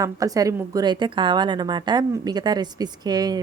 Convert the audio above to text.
Compulsory ముగ్గురు అయితే కావాలన్నమాట. మిగతా రెసిపీస్కి.